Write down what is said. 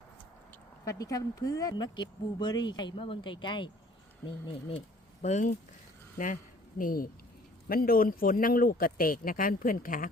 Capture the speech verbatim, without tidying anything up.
สวัสดีค่ะเพื่อนๆมาเก็บบลูเบอร์รี่ไข่มาเบิ่งใกล้ๆ นี่นี่นี่เบิ่ง นะ นี่ มันโดนฝนนั่งลูกกระเตกนะคะเพื่อนขา